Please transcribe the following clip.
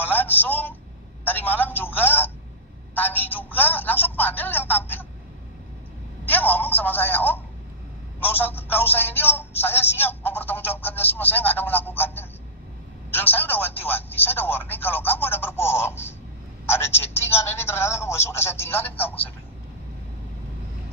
Langsung tadi malam juga, tadi juga langsung Fadel yang tampil. Dia ngomong sama saya, "Oh, nggak usah ini om, saya siap mempertanggungjawabkannya semua, saya nggak ada melakukannya." Dan saya udah wanti-wanti, saya udah warning kalau kamu ada berbohong, ada chattingan ini ternyata kamu, sudah saya tinggalin kamu, saya bilang.